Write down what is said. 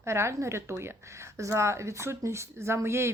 Реально рятує. За моєї.